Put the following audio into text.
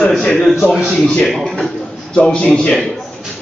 色线就是中性线，中性线。